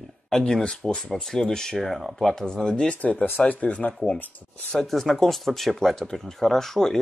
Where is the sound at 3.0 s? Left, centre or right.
Left.